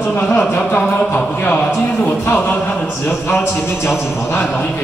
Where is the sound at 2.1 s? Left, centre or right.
Left.